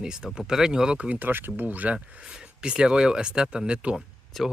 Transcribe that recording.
Став. Попереднього року він трошки був вже після Royal Esteta не то. Цього.